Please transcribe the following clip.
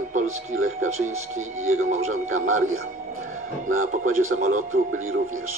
Polski Lech Kaczyński i jego małżonka Maria. Na pokładzie samolotu byli również